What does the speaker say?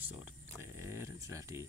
Sortir, sudah.